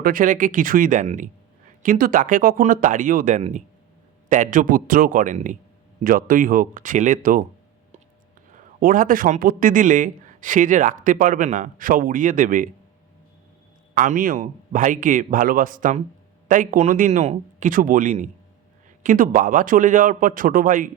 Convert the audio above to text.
ছেলেকে কিছুই দেননি, কিন্তু তাকে কখনো তাড়িয়েও দেননি, ত্যায্য পুত্রও করেননি। যতই হোক ছেলে তো। ওর হাতে সম্পত্তি দিলে সে যে রাখতে পারবে না, সব উড়িয়ে দেবে। আমিও ভাইকে ভালোবাসতাম, তাই কোনোদিনও কিছু বলিনি। কিন্তু বাবা চলে যাওয়ার পর ছোটো ভাই।